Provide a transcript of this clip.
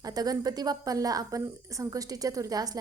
आता गणपती बाप्पांना आपण संकष्टी चतुर्थी असल्या.